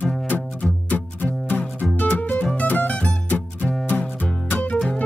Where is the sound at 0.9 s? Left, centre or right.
Left.